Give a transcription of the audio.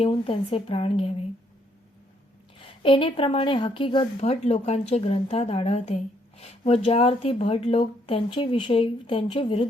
येऊन त्यांचे प्राण घ्यावे. येणेप्रमाणे हकीकत भट लोकांचे ग्रंथात आढळते व ज्या अर्थी भट लोक त्यांचे विरुद्ध.